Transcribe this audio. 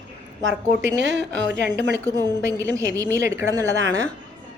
വർക്കൗട്ടിന് ഒരു 2 മണിക്കൂർ മുമ്പെങ്കിലും ഹെവി മീൽ എടുക്കണം എന്നുള്ളതാണ്.